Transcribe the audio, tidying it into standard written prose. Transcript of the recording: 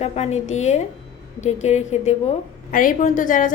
পানি দিয়ে ঢেকে রেখে দেব। আর এই পর্যন্ত যারা